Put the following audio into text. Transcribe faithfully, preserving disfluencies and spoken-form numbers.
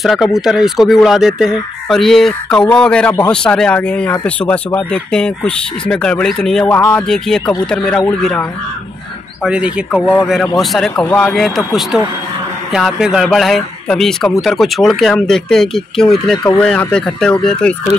दूसरा कबूतर है, इसको भी उड़ा देते हैं। और ये कौवा वगैरह बहुत सारे आ गए हैं यहाँ पे सुबह सुबह, देखते हैं कुछ इसमें गड़बड़ी तो नहीं है। वहाँ देखिए कबूतर मेरा उड़ भी रहा है। और ये देखिए कौवा वगैरह बहुत सारे कौवा आ गए हैं, तो कुछ तो यहाँ पे गड़बड़ है। तभी इस कबूतर को छोड़ के हम देखते हैं कि क्यों इतने कौवे यहाँ पे इकट्ठे हो गए, तो इसको भी।